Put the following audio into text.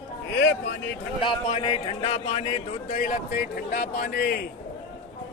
ए पानी, ठंडा पानी, ठंडा पानी, दूध दही लस्सी, ठंडा पानी।